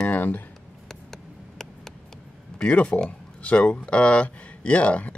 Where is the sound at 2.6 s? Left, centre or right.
Left.